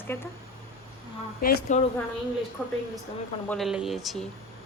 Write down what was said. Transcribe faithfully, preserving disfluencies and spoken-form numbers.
કે તો ગાઈસ, થોડું ઘણું ઇંગ્લિશ, ખોટું ઇંગ્લિશ તો અમે પણ બોલી લઈએ છીએ.